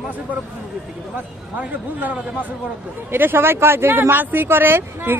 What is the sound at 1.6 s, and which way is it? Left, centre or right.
A man's voice, right.